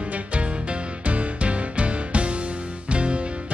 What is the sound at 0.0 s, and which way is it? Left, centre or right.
Music, right.